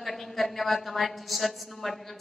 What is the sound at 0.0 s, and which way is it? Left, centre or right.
A woman's voice, centre.